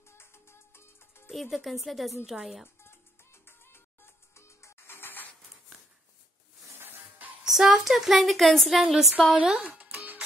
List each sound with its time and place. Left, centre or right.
0.0 s music: left
1.3 s a woman's voice: centre
2.8 s music: left
6.8 s music: right
7.4 s a woman's voice: centre
9.3 s music: centre